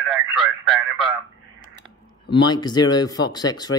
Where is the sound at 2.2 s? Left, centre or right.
Centre.